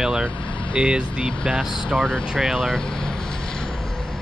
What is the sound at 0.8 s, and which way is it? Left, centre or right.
Speech, right.